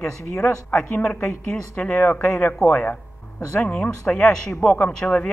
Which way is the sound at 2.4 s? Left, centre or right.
Left.